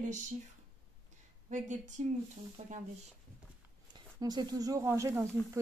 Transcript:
Les chiffres avec des petits moutons, regardez. Donc c'est toujours rangé dans une